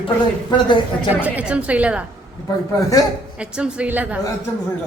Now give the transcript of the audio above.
ഇപ്പോഴത്തെ HM. HM Sreelatha. ഇപ്പോഴത്തെ HM Sreelatha. HM Sreelatha.